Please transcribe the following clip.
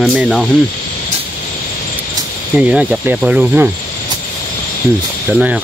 Mẹ nó nhưng gì nó chọc đẹp luôn ha. Cho nó.